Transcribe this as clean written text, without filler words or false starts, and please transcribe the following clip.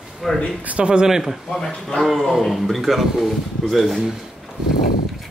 O que vocês estão fazendo aí, pai? Tô brincando com o Zezinho.